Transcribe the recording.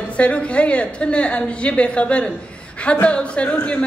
Serok heye tune em jê bêxeber in. Heta ew serokê me.